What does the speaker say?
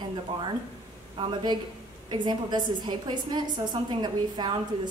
In the barn. A big example of this is hay placement. So something that we found through the